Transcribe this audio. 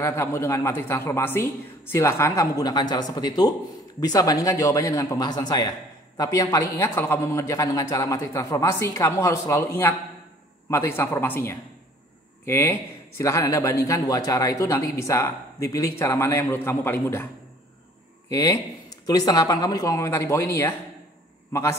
Kamu dengan matriks transformasi, silahkan kamu gunakan cara seperti itu. Bisa bandingkan jawabannya dengan pembahasan saya. Tapi yang paling ingat kalau kamu mengerjakan dengan cara matriks transformasi, kamu harus selalu ingat matriks transformasinya. Oke, silahkan Anda bandingkan dua cara itu, nanti bisa dipilih cara mana yang menurut kamu paling mudah. Oke, tulis tanggapan kamu di kolom komentar di bawah ini ya. Makasih.